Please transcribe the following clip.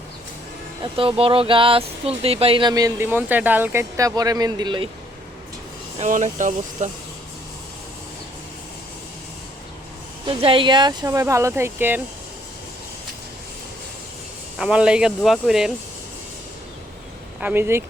এত বড় গাছ তুলতেই পারি না মেহেন্দি, মন চায় ডাল কাটটা পরে মেহেন্দি লই, এমন একটা অবস্থা। তো জায়গা সবাই ভালো থাকেন, আমার লাইগা দোয়া করেন। আমি যে।